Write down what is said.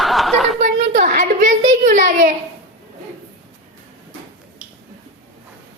સરપંચનું તો હાડ ફેલ થઈ ગયું લાગે.